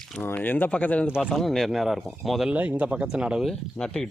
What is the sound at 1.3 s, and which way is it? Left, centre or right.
Speech, centre.